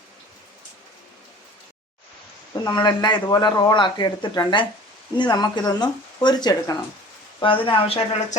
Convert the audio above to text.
അപ്പം നമ്മളെല്ലാം ഇതുപോലെ റോളാക്കി എടുത്തിട്ടുണ്ട്. ഇനി നമുക്കിതൊന്ന് പൊരിച്ചെടുക്കണം. അപ്പോൾ അതിനാവശ്യമായിട്ടുള്ള